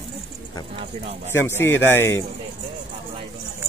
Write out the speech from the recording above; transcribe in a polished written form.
ครับ พี่น้อง เซียมซีได้